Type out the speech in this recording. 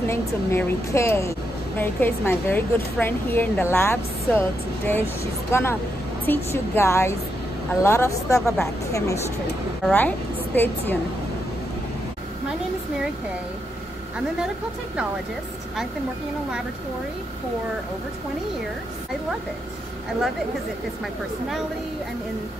Listening to Mary Kay. Mary Kay is my very good friend here in the lab. So today she's gonna teach you guys a lot of stuff about chemistry. All right, stay tuned. My name is Mary Kay. I'm a medical technologist. I've been working in a laboratory for over 20 years. I love it. I love it because it fits my personality. I'm in